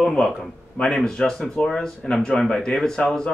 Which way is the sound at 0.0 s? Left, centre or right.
Centre.